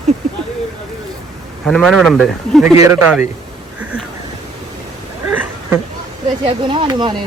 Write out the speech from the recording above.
ഹനുമാൻ ഇവിടെ ഉണ്ട്, നീ കീറിട്ടാ മതി. ഹനുമാനെ.